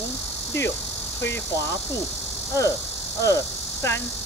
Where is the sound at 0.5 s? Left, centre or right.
Left.